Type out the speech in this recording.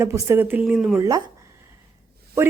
പുസ്തകത്തിൽ നിന്നുമുള്ള ഒരു